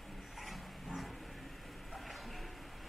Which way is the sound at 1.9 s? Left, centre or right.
Centre.